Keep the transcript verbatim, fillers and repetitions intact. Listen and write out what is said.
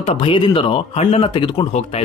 ಭಯದಿಂದನೋ ಹಣ್ಣನ್ನ ತೆಗೆದುಕೊಂಡು ಹೋಗ್ತಾ.